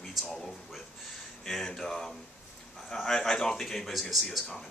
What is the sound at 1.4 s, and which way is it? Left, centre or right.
Speech, centre.